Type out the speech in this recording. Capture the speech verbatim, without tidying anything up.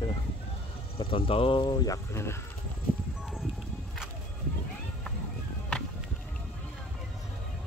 Và toàn tàu giặc này nè.